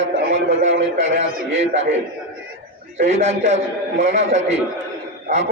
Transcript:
अंमलबजावणी करण्यात येत आहे. शहीदांच्या स्मरणासाठी आपण.